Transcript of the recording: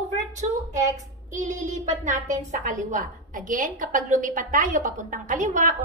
Over 2x, ililipat natin sa kaliwa. Again, kapag lumipat tayo papuntang kaliwa.